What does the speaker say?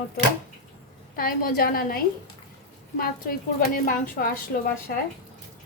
মতো টাইমও জানা নাই, মাত্রই কোরবানির মাংস আসলো বাসায়।